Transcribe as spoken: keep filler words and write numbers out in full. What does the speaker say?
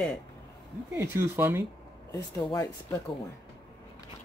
You can't choose for me. It's the white speckle one.